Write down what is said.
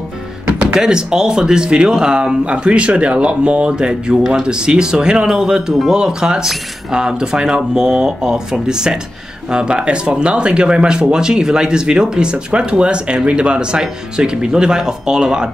That is all for this video. I'm pretty sure there are a lot more that you want to see, so head on over to World of Cards to find out more from this set. But as for now, thank you very much for watching. If you like this video, please subscribe to us and ring the bell on the side so you can be notified of all of our